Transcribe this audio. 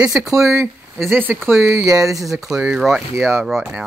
Is this a clue? Is this a clue? Yeah, this is a clue right here, right now.